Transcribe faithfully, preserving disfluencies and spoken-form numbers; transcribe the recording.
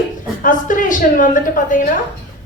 Aspiration வந்துட்டு பார்த்தீங்கன்னா.